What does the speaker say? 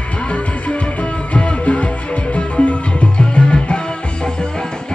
Langsung.